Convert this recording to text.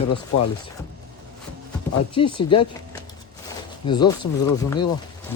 Розпались. А ті сидять, не зовсім зрозуміло.